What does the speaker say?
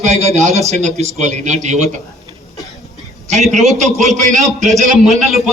గారిని ఆదర్శంగా తీసుకోవాలి ఈనాటి యువత. కానీ ప్రభుత్వం కోల్పోయినా ప్రజల మన్నలు.